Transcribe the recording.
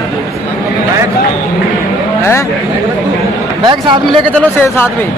है बैग साथ में लेके चलो, से साथ में।